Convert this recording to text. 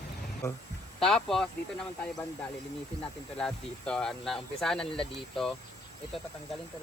Tapos, dito naman tayo banda, lilinisin natin to lahat dito. Naumpisa na nila dito. Ito, tatanggalin to.